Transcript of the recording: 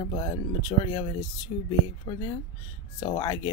But majority of it is too big for them. So I get